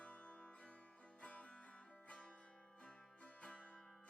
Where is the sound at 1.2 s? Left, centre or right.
Left.